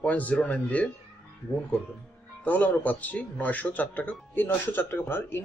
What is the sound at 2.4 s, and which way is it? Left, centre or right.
Speech, left.